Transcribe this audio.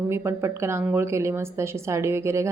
मी पण पटकन आंघोळ केली, मस्त अशी साडी वगैरे.